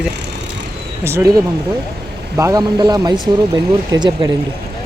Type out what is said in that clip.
ನೋಡಿ, ಇದು ಬಂದ್ಬಿಟ್ಟು ಭಾಗಮಂಡಲ, ಮೈಸೂರು, ಬೆಂಗಳೂರು, KGF ಗಾಡಿ ನೋಡಿ.